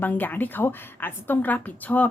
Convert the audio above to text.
บางอย่างที่เขาอาจจะต้องรับผิดชอบ